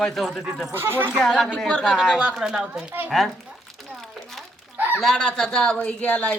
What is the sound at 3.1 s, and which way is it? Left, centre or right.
Speech, centre.